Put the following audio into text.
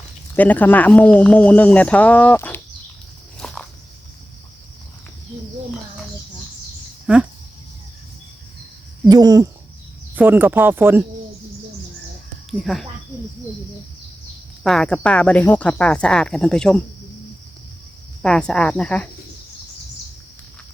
เป็นขมะหมู่หมู่หนึ่งเนี่ยท้อ ฮะ ยุง ฝนก็พอฝน นี่ค่ะ ป่ากับป่าบริหกค่ะป่าสะอาดค่ะท่านผู้ชม ป่าสะอาดนะคะ